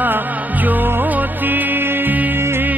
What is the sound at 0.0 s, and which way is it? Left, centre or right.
Music, right.